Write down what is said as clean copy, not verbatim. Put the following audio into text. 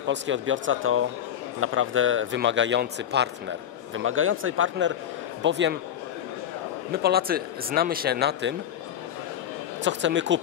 Polski odbiorca to naprawdę wymagający partner. Wymagający partner, bowiem my Polacy znamy się na tym, co chcemy kupić.